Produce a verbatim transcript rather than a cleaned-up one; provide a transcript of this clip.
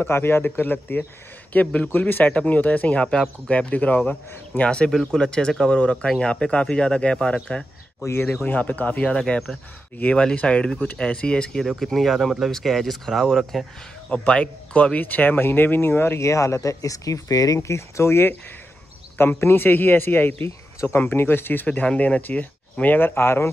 काफ़ी ज़्यादा दिक्कत लगती है कि बिल्कुल भी सेटअप नहीं होता। जैसे यहाँ पे आपको गैप दिख रहा होगा, यहाँ से बिल्कुल अच्छे से कवर हो रखा है, यहाँ पे काफ़ी ज़्यादा गैप आ रखा है। तो ये देखो यहाँ पे काफ़ी ज़्यादा गैप है। ये वाली साइड भी कुछ ऐसी है इसकी, देखो कितनी ज़्यादा मतलब इसके एजेस ख़राब हो रखे हैं। और बाइक को अभी छः महीने भी नहीं हुए और ये हालत है इसकी फेयरिंग की। तो ये कंपनी से ही ऐसी आई थी, सो कंपनी को इस चीज़ पे ध्यान देना चाहिए। वहीं अगर आर वन।